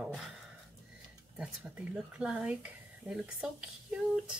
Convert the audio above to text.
That's what they look like. They look so cute.